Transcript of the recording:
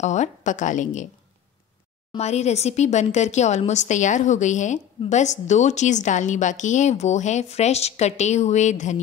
और पका लेंगे। हमारी रेसिपी बन कर के ऑलमोस्ट तैयार हो गई है। बस दो चीज़ डालनी बाकी है, वो है फ्रेश कटे हुए धनिया।